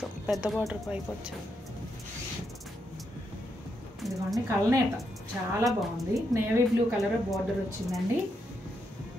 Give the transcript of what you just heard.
పెద్ద బార్డర్ పైకి వచ్చింది. ఇదిగోండి కల్నేత చాలా బాగుంది. Navy blue colour border వచ్చిందండి.